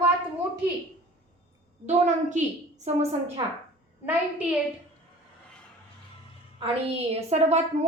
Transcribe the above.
सर्वात मोठी दोन अंकी समसंख्या 98 आणि सर्वात.